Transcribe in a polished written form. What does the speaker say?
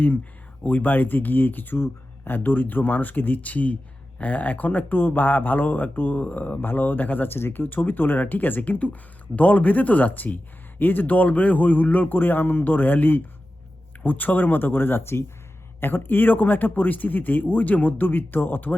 ওই বাড়িতে গিয়ে কিছু দরিদ্র মানুষকে দিচ্ছি। এখন একটু ভালো দেখা যাচ্ছে যে কেউ ছবি তোলে না, ঠিক আছে, কিন্তু দল বেঁধে তো যাচ্ছি। এই যে দল বেঁধে হই হুল্লোড় করে আনন্দ র্যালি উৎসবের মতো করে যাচ্ছি। এখন এইরকম একটা পরিস্থিতিতে ওই যে মধ্যবিত্ত অথবা